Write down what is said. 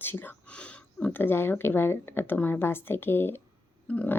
ছিল। তো যাই হোক, এবার তোমার বাস থেকে।